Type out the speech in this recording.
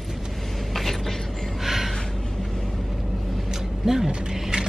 No.